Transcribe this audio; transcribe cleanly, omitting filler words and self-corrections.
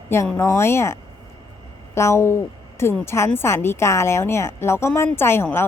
อย่างน้อยอ่ะ เราถึงชั้นศาลฎีกาแล้วเนี่ย เราก็มั่นใจของเรา